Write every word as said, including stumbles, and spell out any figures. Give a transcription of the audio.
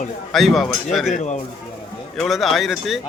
High வாவல், சரி. வாவல்னு சொல்லுவாங்க அது. எவ்வளோது? ஆயிரத்தி?